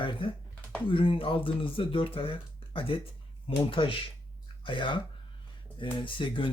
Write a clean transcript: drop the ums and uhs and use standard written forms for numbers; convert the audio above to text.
Bu ürünü aldığınızda 4 adet montaj ayağı size.